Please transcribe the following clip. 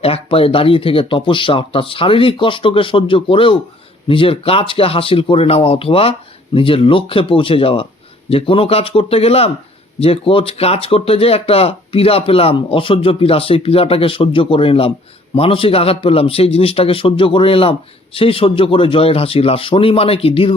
এক পায়ে দাঁড়িয়ে থেকে তপস্যা, অর্থাৎ শারীরিক কষ্টকে সহ্য করেও নিজের কাজকে হাসিল করে নেওয়া অথবা নিজের লক্ষ্যে পৌঁছে যাওয়া। যে কোনো কাজ করতে গেলাম, যে কাজ করতে যেয়ে একটা পীড়া পেলাম, অসহ্য পীড়া, সেই পীড়াটাকে সহ্য করে নিলাম, মানসিক আঘাত পেলাম, সেই জিনিসটাকে সহ্য করে নিলাম, সেই সহ্য করে জয়ের হাসিল। আর শনি মানে কি? দীর্ঘ।